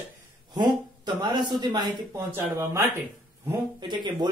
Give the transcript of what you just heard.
હું તમારા સુધી માહિતી પહોંચાડવા માટે, હું એટલે કે.